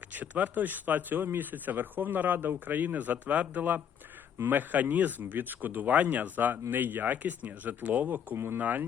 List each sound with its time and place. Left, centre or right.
0.1 s speech: right